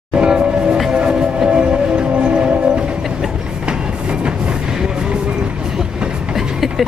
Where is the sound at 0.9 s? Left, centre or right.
Right.